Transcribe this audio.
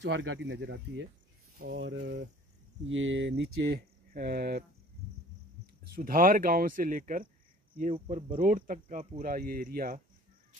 चौहार घाटी नज़र आती है। और ये नीचे सुधार गांव से लेकर ये ऊपर बरोड़ तक का पूरा ये एरिया।